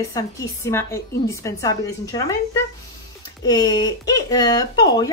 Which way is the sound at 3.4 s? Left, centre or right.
Centre.